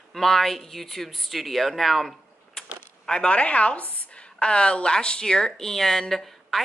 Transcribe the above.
My YouTube studio. Now, I bought a house last year and I